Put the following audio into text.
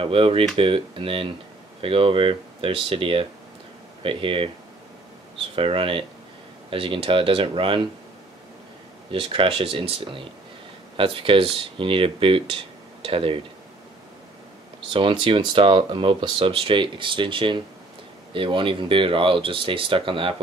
It will reboot, and then if I go over, there's Cydia right here. So if I run it, as you can tell, it doesn't run. It just crashes instantly. That's because you need to boot tethered. So once you install a MobileSubstrate extension, it won't even boot at all. It'll just stay stuck on the Apple